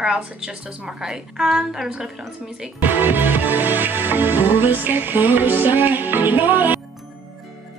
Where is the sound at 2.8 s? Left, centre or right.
Right.